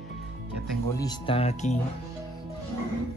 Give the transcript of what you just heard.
Ya tengo lista aquí.